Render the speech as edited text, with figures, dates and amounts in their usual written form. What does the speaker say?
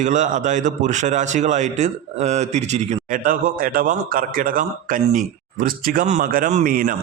അതായത് പുരുഷരാശികളായിട്ട് തിരിച്ചിരിക്കുന്നു. ഇടവം, കർക്കിടകം, കന്നി, വൃശ്ചികം, മകരം, മീനം.